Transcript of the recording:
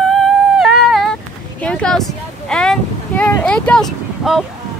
Here it goes. And here it goes. Oh.